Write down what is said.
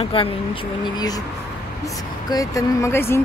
Ногами ничего не вижу. Какой-то магазин.